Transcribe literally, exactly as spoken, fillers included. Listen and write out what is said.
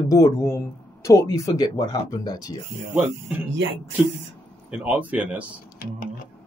Boardroom totally forget what happened that year. Yeah. Well, Yikes. To, in all fairness, Mm-hmm.